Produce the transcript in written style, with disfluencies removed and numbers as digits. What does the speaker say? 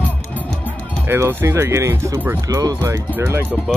Hey, those things are getting super close. Like, they're like above.